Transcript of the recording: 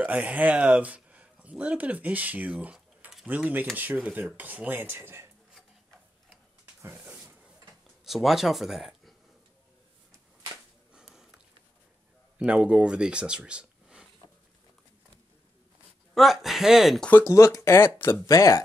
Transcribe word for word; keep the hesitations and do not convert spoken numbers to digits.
I have a little bit of issue really making sure that they're planted. All right. So watch out for that. Now we'll go over the accessories. All right, and quick look at the bat.